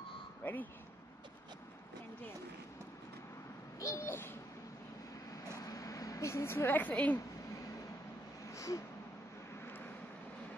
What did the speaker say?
Ready? And in. This is relaxing.